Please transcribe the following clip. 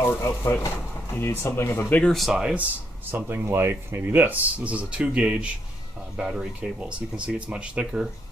Power output, you need something of a bigger size, something like maybe this. This is a 2-gauge battery cable, so you can see it's much thicker.